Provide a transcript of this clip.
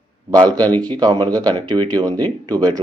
బాల్కనీకి కామన్గా కనెక్టివిటీ ఉంది. Two bedroom.